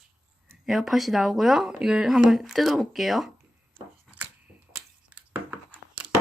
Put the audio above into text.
에어팟이 나오고요. 이걸 한번 뜯어볼게요.